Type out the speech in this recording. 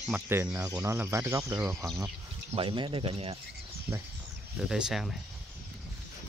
Mặt tiền của nó là vát góc được khoảng 7 mét đấy cả nhà. Đây, từ đây sang này.